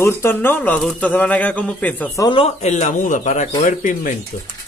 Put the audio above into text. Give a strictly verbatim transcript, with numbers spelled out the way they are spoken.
Adultos no, los adultos se van a quedar como pienso, solo en la muda para coger pigmento.